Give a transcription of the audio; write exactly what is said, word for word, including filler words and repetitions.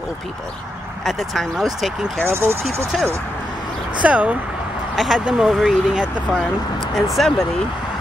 Old people. At the time, I was taking care of old people too. So I had them over eating at the farm, and somebody